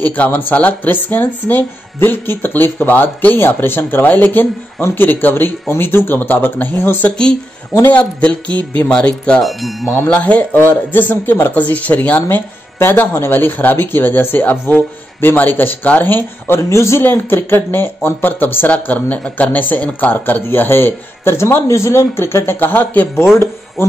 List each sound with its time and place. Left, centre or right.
0.0 s speech: left
6.1 s speech: left
6.8 s speech: left
7.1 s speech: centre
9.4 s speech: centre
10.0 s speech: left
11.5 s speech: left
12.7 s speech: left
16.5 s a man's voice: left
17.0 s speech: left
18.9 s speech: left
19.5 s speech: left